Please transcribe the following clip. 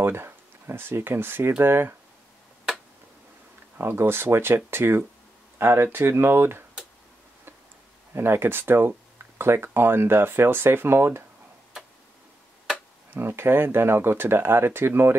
As you can see there, I'll go switch it to attitude mode, and I could still click on the failsafe mode. Okay, then I'll go to the attitude mode.